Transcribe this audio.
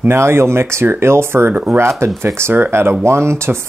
Now you'll mix your Ilford Rapid Fixer at a 1 to